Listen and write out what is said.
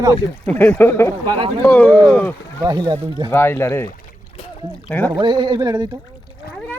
বাহিলা দুইটা। বাইলা রে। এই বেলাটা দিত।